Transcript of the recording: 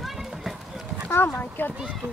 Oh my God, this.